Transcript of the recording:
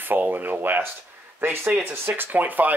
Full and it'll last. They say it's a 6.5